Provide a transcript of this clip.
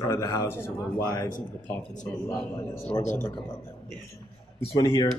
Are the houses of the wives of the Prophet sallallahu alaihi wasallam. We're going to talk about that. Yeah. This one here.